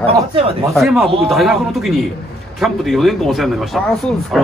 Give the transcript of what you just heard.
松山で。松山は僕大学の時にキャンプで4年間お世話になりました。ああ、そうですか。